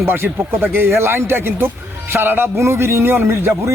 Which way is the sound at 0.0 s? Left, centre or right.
Right.